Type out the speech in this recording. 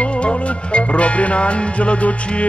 Proprio un angelo do cielo.